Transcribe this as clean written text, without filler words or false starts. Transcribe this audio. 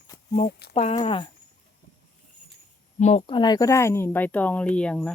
หมกปลา หมกอะไรก็ได้นี่ใบตองเรียงนะ